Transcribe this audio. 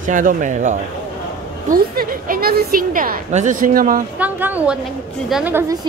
现在都没了。不是，哎，那是新的。那是新的吗？刚刚我指的那个是新。